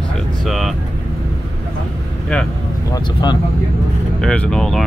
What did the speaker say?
It's yeah, lots of fun. There's an old